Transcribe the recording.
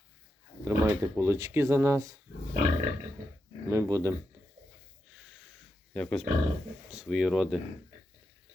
Тримайте кулачки за нас. Ми будемо якось свої роди.